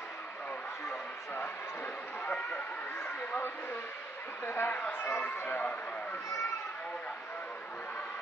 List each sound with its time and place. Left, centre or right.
3.3 s a sound: left
4.5 s speech: left
4.7 s speech: left